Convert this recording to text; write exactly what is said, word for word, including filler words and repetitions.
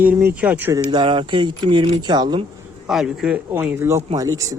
yirmi iki açıyor dediler. Arkaya gittim, yirmi iki aldım. Halbuki on yedi lokma ile ikisi.